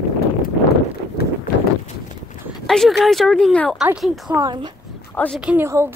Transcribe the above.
As you guys already know, I can climb. Also, can you hold